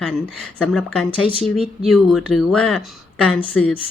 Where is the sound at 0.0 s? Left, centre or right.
Centre.